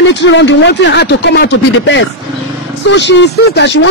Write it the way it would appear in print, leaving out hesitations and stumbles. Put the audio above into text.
Anything wrong in wanting her to come out to be the best. So she insists that she wants.